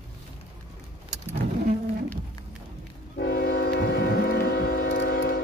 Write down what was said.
(no speech)